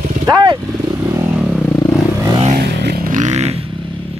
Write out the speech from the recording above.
Dai!